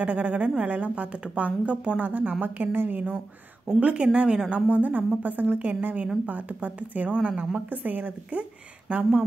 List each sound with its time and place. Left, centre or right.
0.0 s a woman's voice: right
2.7 s speech: right
3.8 s a woman's voice: centre